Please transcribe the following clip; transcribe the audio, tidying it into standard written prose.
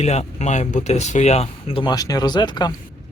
Має бути своя домашня розетка.